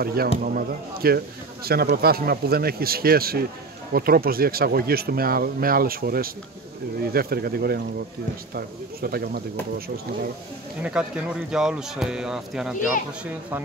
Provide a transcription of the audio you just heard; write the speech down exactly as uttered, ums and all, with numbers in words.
Βαριά ονόματα και σε ένα πρωτάθλημα που δεν έχει σχέση ο τρόπος διεξαγωγής του με, με άλλες φορές, η δεύτερη κατηγορία στο επαγγελματικό ποδόσφαιρο στην Ελλάδα. Είναι κάτι καινούριο για όλους αυτή η αναδιάρθρωση. Θα